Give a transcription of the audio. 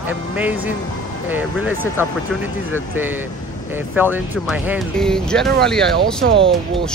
Amazing real estate opportunities that fell into my hands. Generally, I also will